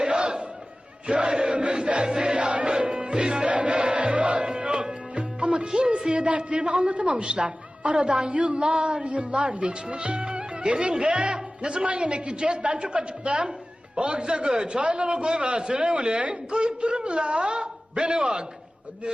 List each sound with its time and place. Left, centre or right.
0.0 s battle cry: right
1.0 s chant: right
2.8 s music: right
3.1 s music: right
6.1 s a man's voice: right
11.3 s a man's voice: right